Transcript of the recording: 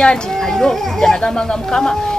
Nti alina okudda nagamba nga Mukama.